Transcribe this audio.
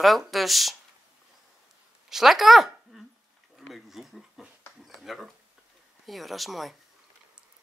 Dus is lekker. Een beetje zoetig, maar lekker. Jo, dat is mooi.